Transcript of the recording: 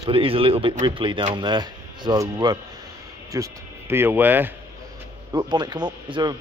But it is a little bit ripply down there, so just be aware. Bonnet come up? Is there a